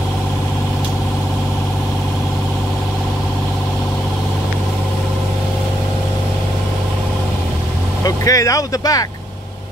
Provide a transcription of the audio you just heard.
Okay, that was the back.